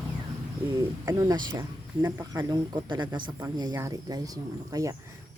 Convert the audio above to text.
Eh, ano na siya, napakalungkot talaga sa pangyayari, guys, yung ano. Kaya.